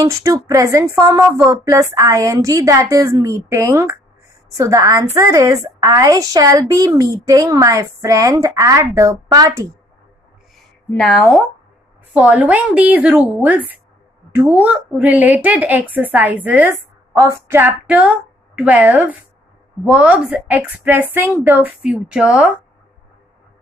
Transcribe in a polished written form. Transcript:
To present form of verb plus ing, that is meeting. So the answer is, I shall be meeting my friend at the party. Now, following these rules, do related exercises of chapter 12, verbs expressing the future.